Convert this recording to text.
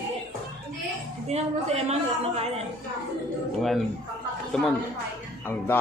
Hindi na naman si Emma, sarap ng kain eh. Ito man, ang.